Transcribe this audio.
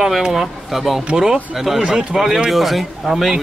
Mesmo lá. Tá bom. Morou? Tamo É nóis, pai. junto, valeu, hein, pai. Deus, Hein? Amém.